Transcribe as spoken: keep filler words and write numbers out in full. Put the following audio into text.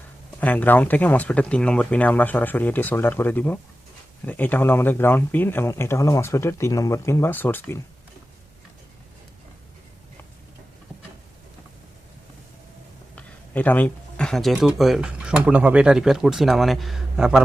Ground থেকে মসফেটের তিন নম্বর পিনে আমরা সরাসরি এটি সোল্ডার করে দিব। এটা হলো আমাদের গ্রাউন্ড পিন এবং এটা হলো মসফেটের তিন নম্বর পিন বা সোর্স পিন। এটা আমি যেহেতু সম্পূর্ণভাবে এটা রিপেয়ার করছি না, মানে।